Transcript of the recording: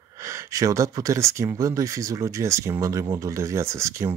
Și i-au dat putere schimbându-i fiziologia, schimbându-i modul de viață,